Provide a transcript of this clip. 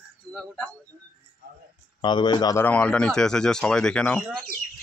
আর এই দাদারা মালটা নিতে এসেছে, সবাই দেখে নাও।